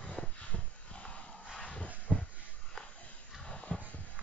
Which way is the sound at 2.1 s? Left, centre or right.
Centre.